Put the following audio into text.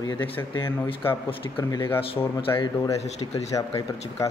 ये देख सकते हैं नॉइस का आपको स्टिकर मिलेगा, शोर मचाए डोर, ऐसे स्टिकर जिसे आप कहीं पर चिपका।